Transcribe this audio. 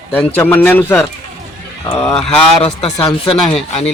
त्यांच्या म्हणण्यानुसार हा रस्ता सँक्शन आहे आणि.